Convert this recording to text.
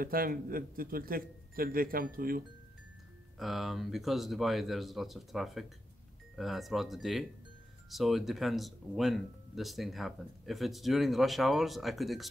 The time that it will take till they come to you? Because Dubai, there's lots of traffic throughout the day, so it depends when this thing happened. If it's during rush hours, I could.